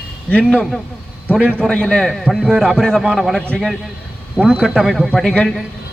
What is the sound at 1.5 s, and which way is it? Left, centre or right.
A man's voice, centre.